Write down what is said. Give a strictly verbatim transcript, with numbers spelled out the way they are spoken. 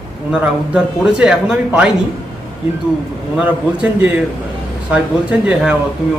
ওনারা উদ্ধার করেছে, এখন আমি পাইনি, কিন্তু ওনারা বলছেন যে, সাহেব বলছেন যে হ্যাঁ, তুমি।